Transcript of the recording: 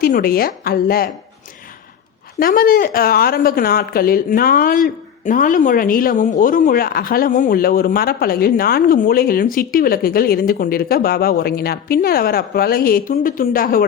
அல்ல. நமது ஆரம்ப நாட்களில் 4 முழ நீளமும் 1 முழ அகலமும் உள்ள ஒரு மரப்பலகையில் 4 மூலைகளிலும் சிட்டு விளக்குகள் எரிந்து கொண்டிருக்க பாபா உறங்கினார். பின்னர் அவர் அப்பலகையை துண்டு துண்டாக